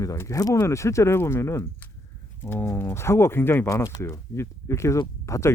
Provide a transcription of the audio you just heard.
이렇게 해보면은 실제로 해보면은 사고가 굉장히 많았어요. 이게 이렇게 해서 바짝.